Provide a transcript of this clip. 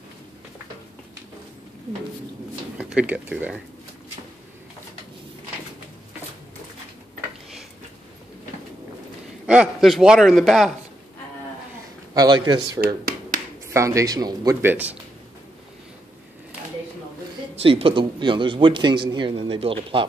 I could get through there. Ah, there's water in the bath. I like this for foundational wood bits. Foundational wood bits? So you put the, you know, there's wood things in here and then they build a platform.